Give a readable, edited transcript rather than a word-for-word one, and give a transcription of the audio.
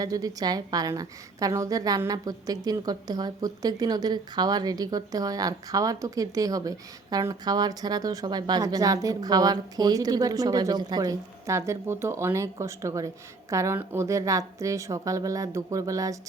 যদি চায় পারে না, কারণ ওদের রান্না প্রত্যেক দিন করতে হয়, প্রত্যেক দিন ওদের খাবার রেডি করতে হয়। আর খাবার তো খেতেই হবে, কারণ খাবার ছাড়া তো সবাই বাঁচবে না। যাদের খাবার খেয়েই তো সবাই বেঁচে থাকে। তাদের বউ তো অনেক কষ্ট করে, কারণ ওদের রাত্রে, সকালবেলা, দুপুরবেলা।